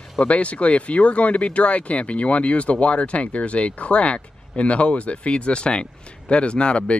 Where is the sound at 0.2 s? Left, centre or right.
Left.